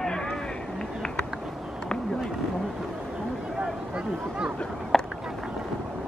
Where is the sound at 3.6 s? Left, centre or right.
Right.